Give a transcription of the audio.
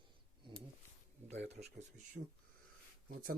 Угу. Да, я трошки освіщу. Оце.